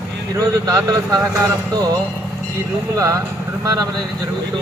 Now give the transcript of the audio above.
ఈరోజు దాతల సహకారంతో ఈ రూముల నిర్మాణం అనేది జరుగుతూ.